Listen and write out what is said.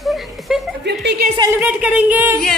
50K celebrate करेंगे।